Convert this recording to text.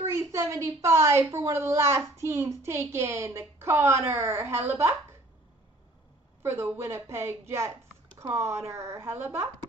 375 for one of the last teams taken, Connor Hellebuyck. For the Winnipeg Jets, Connor Hellebuyck.